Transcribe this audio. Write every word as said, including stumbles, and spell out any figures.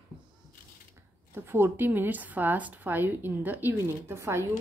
तर forty minutes past five in the evening तर five.